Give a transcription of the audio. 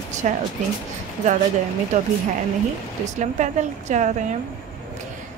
अच्छा है, उतनी ज़्यादा गर्मी तो अभी है नहीं, तो इसलिए हम पैदल जा रहे हैं।